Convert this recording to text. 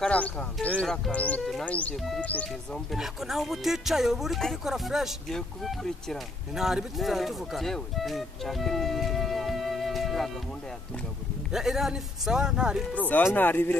Kariya kantu nibyo nanjye ngiye kubitekerezaho mbere. Ariko nawe uba uticaye, uba uri kubikora fresh. Ngiye kubikurikirana. Ntari bituzajya tuvuga. Yewe, nshake n'iyindi mirongo kuko iriya gahunda yatugaburira. Iriya ni sawa, ntari bro. Sawa, ntari.